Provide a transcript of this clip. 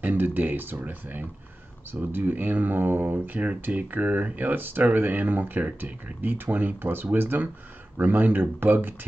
End of day sort of thing. So we'll do animal caretaker. Yeah, let's start with the animal caretaker. D20 plus wisdom. Reminder, bug.